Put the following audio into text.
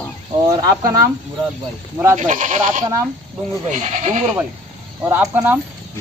और आपका नाम? मुराद भाई। मुराद भाई। और आपका नाम? डूंगर भाई। डूंगर भाई। और आपका नाम?